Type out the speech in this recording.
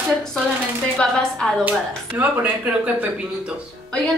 Hacer solamente papas adobadas. Le voy a poner, creo que pepinitos. Oigan,